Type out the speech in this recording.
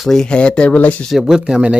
Had that relationship with him and